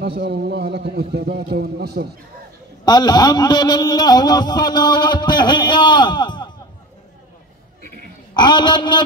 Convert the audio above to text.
نسأل الله لكم الثبات والنصر. الحمد لله والصلاة والتحيات على النبي.